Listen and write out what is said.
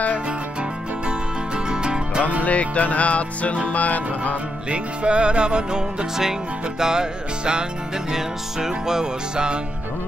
Komm, leg dein Herz in meine Hand. Længe før der var nogen, der tænkte på dig og sang den her sørøversang. Komm.